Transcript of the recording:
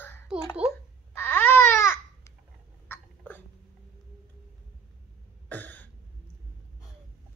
Boo boo.